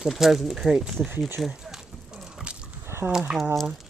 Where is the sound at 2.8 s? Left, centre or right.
Right.